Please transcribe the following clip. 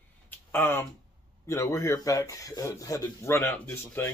You know, we're here back. Had to run out and do some things.